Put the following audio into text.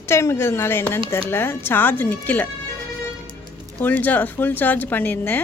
டைமுங்கிறதுனால என்னன்னு தெரில, சார்ஜ் நிற்கல. ஃபுல் சார்ஜ் பண்ணியிருந்தேன்.